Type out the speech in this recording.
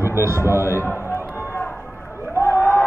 Witnessed by.